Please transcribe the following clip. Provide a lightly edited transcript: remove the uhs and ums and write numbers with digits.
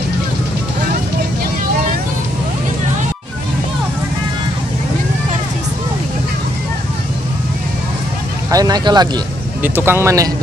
Ayo naik lagi di tukang maneh.